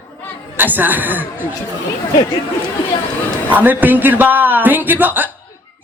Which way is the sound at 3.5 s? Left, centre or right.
Right.